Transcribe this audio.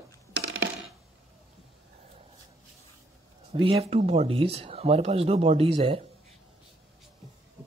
We have two bodies, हमारे पास दो bodies है।